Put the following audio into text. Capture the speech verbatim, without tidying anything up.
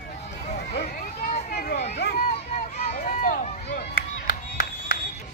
There you go, Good run, Duke. Go, go, go, go. Good.